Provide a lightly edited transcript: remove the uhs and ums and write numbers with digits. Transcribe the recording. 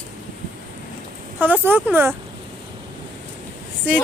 Hava soğuk mu?